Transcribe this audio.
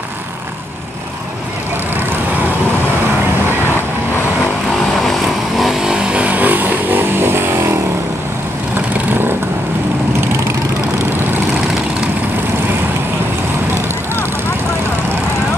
(no speech)